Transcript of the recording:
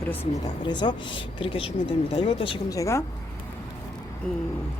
그렇습니다. 그래서 그렇게 주면 됩니다. 이것도 지금 제가